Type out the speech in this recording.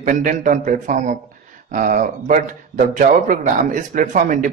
Dependent on platform, but the Java program is platform independent.